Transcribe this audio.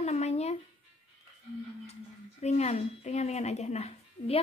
Namanya? Ringan, ringan-ringan aja. Nah, dia.